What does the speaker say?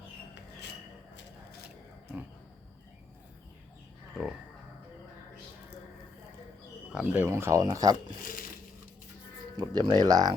ดู ความเดิมของเขานะครับ รถยังไม่ได้ล้าง